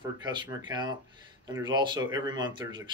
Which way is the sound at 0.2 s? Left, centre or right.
Centre.